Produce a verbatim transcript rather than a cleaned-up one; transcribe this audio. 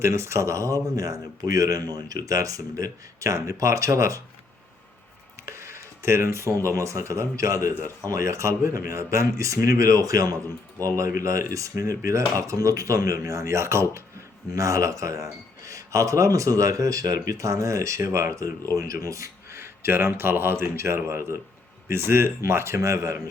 Deniz Kadah'ı alın yani. Bu yörenin oyuncu Dersimli kendi parçalar. Terin son damlasına kadar mücadele eder. Ama Yakal benim ya. Ben ismini bile okuyamadım. Vallahi billahi ismini bile aklımda tutamıyorum yani. Yakal. Ne alaka yani. Hatırlar mısınız arkadaşlar? Bir tane şey vardı oyuncumuz. Ceren Talha Dincer vardı. Bizi mahkemeye vermiş.